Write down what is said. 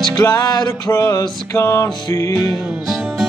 To glide across the cornfields.